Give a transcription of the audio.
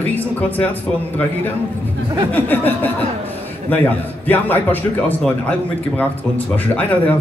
Riesenkonzert von drei Liedern. Naja, wir haben ein paar Stücke aus dem neuen Album mitgebracht und zum Beispiel einer der